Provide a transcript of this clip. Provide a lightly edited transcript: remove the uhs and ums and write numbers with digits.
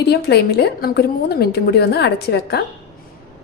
Medium ഫ്ലെയിമിൽ നമുക്കൊരു 3 മിനിറ്റും കൂടി ഒന്ന് അടച്ച് വെക്കാം.